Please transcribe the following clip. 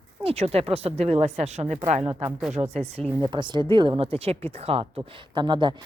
Нічого, то я просто дивилася, що неправильно там теж оцей слив не прослідили, воно тече під хату. Там треба.